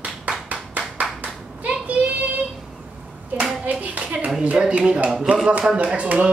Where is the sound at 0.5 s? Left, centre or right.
Right.